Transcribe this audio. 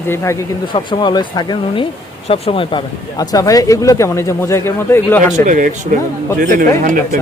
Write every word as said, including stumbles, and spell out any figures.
যে ভাইকে কিন্তু সবসময় অলওয়েজ থাকেন, উনি সবসময় পাবেন। আচ্ছা ভাই, এগুলো কেমন? এই যে মোজাইকের মধ্যে এগুলো একশো টাকা, একশো টাকা, যেটা নেবেন হান্ড্রেড টাকা।